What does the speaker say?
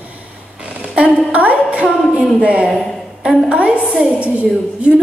And I come in there and I say to you, you